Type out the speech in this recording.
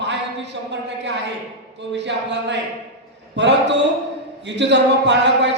महायुती 100% आहे, तो विषय आपला नाही, परंतु हिंदू धर्म पाळला पाहिजे.